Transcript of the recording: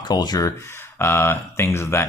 culture, things of that